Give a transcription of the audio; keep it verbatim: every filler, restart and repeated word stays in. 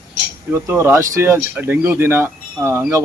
ಇವತ್ತು ರಾಷ್ಟ್ರೀಯ ಡೆಂಗ್ಯೂ ದಿನ ಆ, ಅಂಗ.